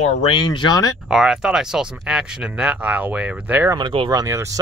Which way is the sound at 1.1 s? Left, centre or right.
Centre.